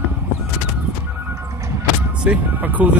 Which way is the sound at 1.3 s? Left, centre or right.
Right.